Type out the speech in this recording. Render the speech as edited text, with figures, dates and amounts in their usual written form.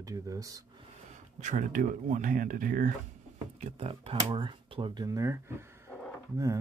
Do this. I'll try to do it one-handed here. Get that power plugged in there. And then